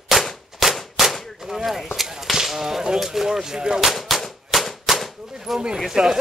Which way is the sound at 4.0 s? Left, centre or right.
Centre.